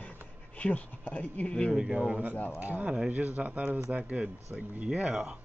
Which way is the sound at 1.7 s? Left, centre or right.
Centre.